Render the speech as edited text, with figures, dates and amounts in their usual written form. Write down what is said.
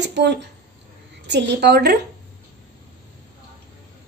Spoon chilli powder.